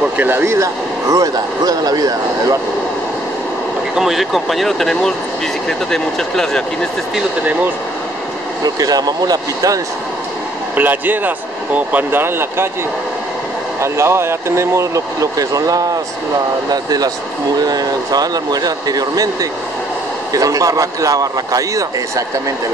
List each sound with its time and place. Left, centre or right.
0.2 s speech: right
3.9 s speech: centre
8.6 s a man's voice: right
10.8 s speech: right
13.7 s a man's voice: right
20.3 s a man's voice: right